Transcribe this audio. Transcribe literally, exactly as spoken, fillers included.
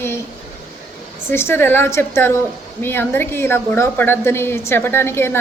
Sister ఎలా చెప్తారో మీ అందరికీ ఇలా గొడవ పడద్దని చెప్పడానికే.